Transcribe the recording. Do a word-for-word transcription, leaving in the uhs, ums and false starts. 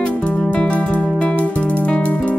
(no speech)